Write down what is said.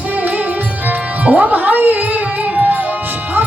ও ভাই।